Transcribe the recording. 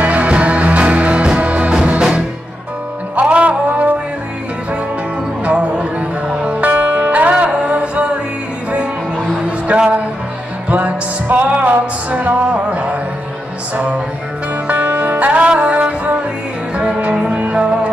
And are we leaving? Are we ever leaving? We've got black spots in our eyes. Are we ever leaving? No.